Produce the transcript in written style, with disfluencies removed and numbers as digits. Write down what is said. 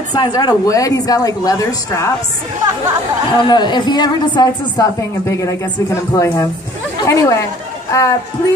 Signs are out of wood. He's got like leather straps. I don't know. If he ever decides to stop being a bigot, I guess we can employ him. Anyway, please.